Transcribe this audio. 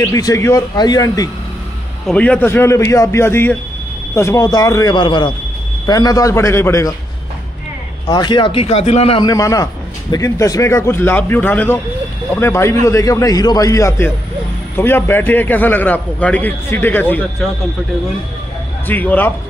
पीछे की ओर आइए आंटी। तो भैया चश्मे वाले भैया आप भी आ जाइए, चश्मा उतार रहे हैं बार बार, आप पहनना तो आज पड़ेगा ही पड़ेगा। आंखें आपकी कातिलाना हमने माना, लेकिन चश्मे का कुछ लाभ भी उठाने दो, अपने भाई भी तो देखे, अपने हीरो भाई भी आते हैं। तो भैया आप बैठे हैं, कैसा लग रहा है आपको? गाड़ी की सीटें कैसी है? अच्छा, कंफर्टेबल। जी। और आप?